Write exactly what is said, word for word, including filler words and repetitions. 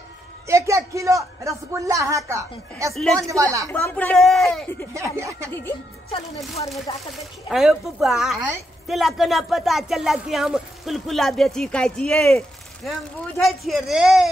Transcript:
एक एक किलो रसगुल्ला है का स्पंज वाला। बाप रे। दीदी चलू ने घर में जाकर देखिए। अरे पप्पा तेला केना पता चलला कि हम कुलकुला बेची खाइ छियै? हम बुझै छियै रे।